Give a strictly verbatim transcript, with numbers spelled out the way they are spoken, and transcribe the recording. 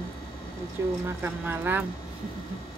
Menuju makan malam.